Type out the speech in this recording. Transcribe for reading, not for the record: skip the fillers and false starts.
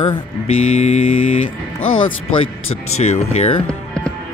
Be, well, let's play to 2 here.